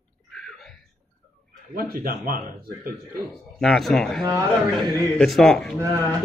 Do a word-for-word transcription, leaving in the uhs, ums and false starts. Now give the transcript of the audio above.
Once you've done one, it's a piece of piss. No, it's not. No, I don't reckon it is. It's not. Nah.